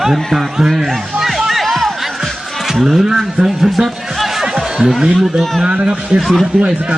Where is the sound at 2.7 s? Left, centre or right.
Centre.